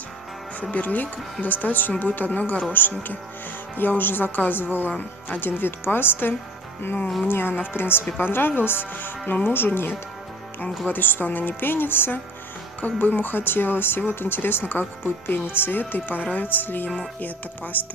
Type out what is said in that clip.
Фаберлик достаточно будет одной горошинки. Я уже заказывала один вид пасты. Ну, мне она, в принципе, понравилась, но мужу нет. Он говорит, что она не пенится, как бы ему хотелось. И вот интересно, как будет пениться это и понравится ли ему эта паста.